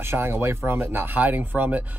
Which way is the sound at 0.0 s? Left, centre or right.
Right.